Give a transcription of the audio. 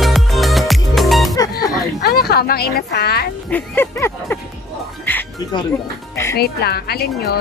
Ano ka, Mang Inasal? Ikaw rin ba? Wait lang, alin yun?